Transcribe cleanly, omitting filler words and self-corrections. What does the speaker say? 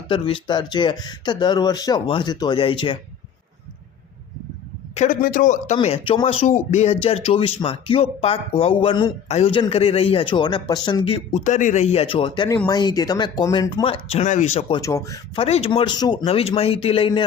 વિસ્તાર છે તે દર વર્ષે વધતો જાય છે. ખેડૂત મિત્રો, તમે ચોમાસું 2024માં કયો પાક વાવવાનું આયોજન કરી રહ્યા છો અને પસંદગી ઉતારી રહ્યા છો તેની માહિતી તમે કોમેન્ટમાં જણાવી શકો છો. ફરી જ મળશું નવી જ માહિતી લઈને.